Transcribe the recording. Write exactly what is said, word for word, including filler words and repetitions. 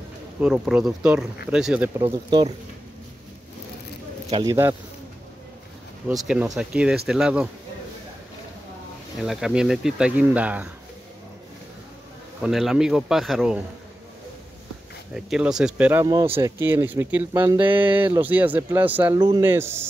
Puro productor, precio de productor, calidad. Búsquenos aquí de este lado, en la camionetita guinda, con el amigo Pájaro. Aquí los esperamos, aquí en Ixmiquilpan, de los días de plaza, lunes.